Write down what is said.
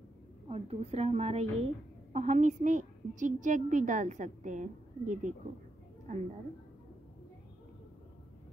और दूसरा हमारा ये, और हम इसमें जिग जैग भी डाल सकते हैं, ये देखो अंदर।